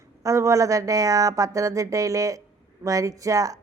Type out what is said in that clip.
അതുപോലെ തന്നെ ആ പത്തനംതിട്ടയിൽ മരിച്ച.